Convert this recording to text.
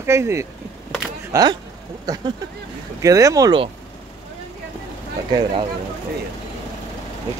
Casey? ¿Ah? Puta. Quedémoslo. Está quebrado, ¿no? Sí.